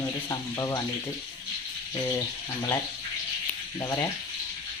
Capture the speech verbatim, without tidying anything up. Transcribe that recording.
ഒരു സംഭവമാണിത്. നമ്മളെ എന്താ പറയുക.